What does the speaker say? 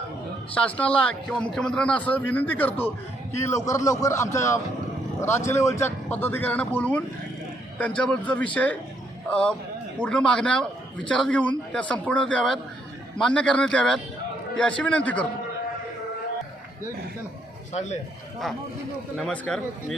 शासनाला किंवा मुख्यमंत्र्यांना असं विनंती करतो की लवकरात लवकर आमच्या राज्य लेवलच्या पदाधिकाऱ्यांना बोलवून त्यांच्याबद्दलचा विषय पूर्ण मागण्या विचारात घेऊन त्या संपूर्ण द्याव्यात, मान्य करण्यात याव्यात, ही अशी विनंती करतो. नमस्कार, मी.